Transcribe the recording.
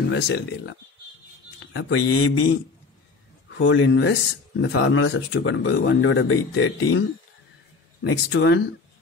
Inverse எழுதிடலாம். அப்போ AB whole inverse இந்த ஃபார்முலா சப்ஸ்டியூட் பண்ணும்போது 1 divided by 13. Next one.